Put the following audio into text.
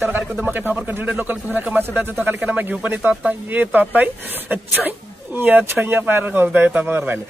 तरकारीको मकै फापरको ढिँडो लोकल कुखुराको मासु दाजु थकाली खानामा घिउ पनि तताइ तताइ छैया छैया पारेर खुवाउँदा तपाईँहरू भाइले।